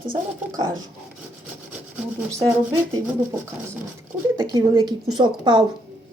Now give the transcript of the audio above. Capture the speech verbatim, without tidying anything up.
Зараз покажу. Буду все робити і буду показувати. Куди такий великий кусок пав?